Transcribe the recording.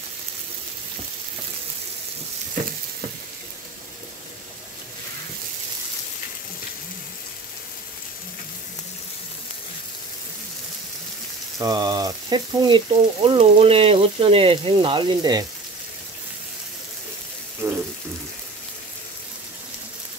자, 태풍이 또 올라오네 어쩌네 생 난리인데.